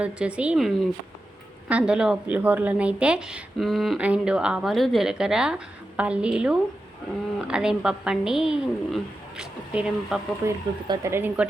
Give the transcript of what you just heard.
వచ్చేసి అందులో పులిహోరలోనైతే అండ్ ఆవాలు, జీలకర్ర, పల్లీలు, అదేం పప్పు అండి, పప్పు పేరు గుర్తుకొత్తలేదు. ఇంకోటి.